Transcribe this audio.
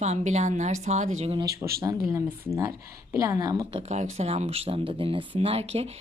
Bilenler sadece güneş burçlarını dinlemesinler. Bilenler mutlaka yükselen burçlarını da dinlesinler ki.